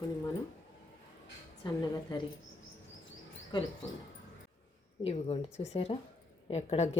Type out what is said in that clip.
మనం సన్నగా తరిగి కలుపుకుందాం. ఇవిగోండి చూసారా, ఎక్కడ.